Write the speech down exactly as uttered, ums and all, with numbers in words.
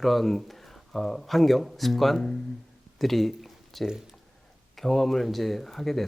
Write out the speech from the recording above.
그런 어, 환경, 습관들이 이제 경험을 이제 하게 돼서.